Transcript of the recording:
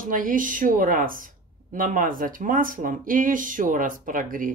Можно еще раз намазать маслом и еще раз прогреть.